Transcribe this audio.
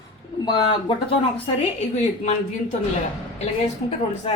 గుడ్డతో ఒకసారి, ఇవి మన దీంతో ఇలాగ వేసుకుంటే 2 సార్లు.